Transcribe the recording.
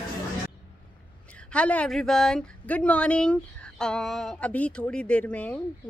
Hello everyone, good morning. अभी थोड़ी देर में।